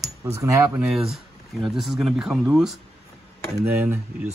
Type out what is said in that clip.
What's gonna happen is, you know, this is gonna become loose, and then you just